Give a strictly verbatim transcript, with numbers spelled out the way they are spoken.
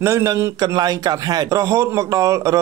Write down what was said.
នៅនឹងកន្លែងកើតហេតុរហូតមកដល់។